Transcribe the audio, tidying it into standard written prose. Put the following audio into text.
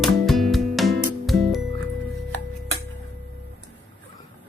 (no speech)